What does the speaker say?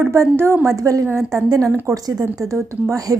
ಬಂದು ಮದುವೆಯಲ್ಲಿ ನನ್ನ ತಂದೆ ನನಗೆ ಕೊಡಿಸಿದಂಥದ್ದು ತುಂಬ ಹೆವಿ.